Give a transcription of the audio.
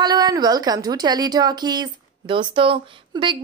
Hello and welcome to Telly Talkies. दोस्तों, big